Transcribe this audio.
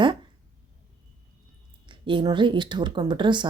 ಈಗ ನೋಡಿರಿ, ಇಷ್ಟು ಹುರ್ಕೊಂಡ್ಬಿಟ್ರೆ.